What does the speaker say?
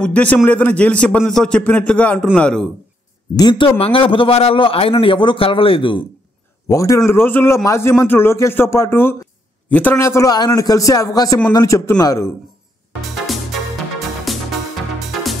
ఉద్దేశం లేదని జైలు సిబ్బందితో చెప్పినట్లుగా అంటున్నారు. దీంతో మంగళ బుధవారాల్లో ఆయనను ఎవరూ కలవలేదు. 1-2 రోజుల్లో మాజీ మంత్రి లోకేష్తో పాటు ఇతర నేతలు ఆయనను కలిసే అవకాశం ఉందని చెప్తున్నారు.